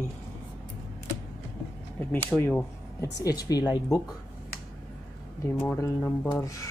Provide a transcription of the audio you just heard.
Let me show you. It's HP EliteBook. The model number